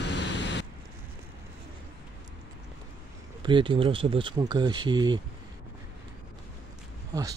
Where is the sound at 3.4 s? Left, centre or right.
Centre.